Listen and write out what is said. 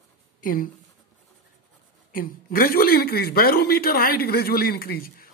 In gradually increase, barometer height gradually increase.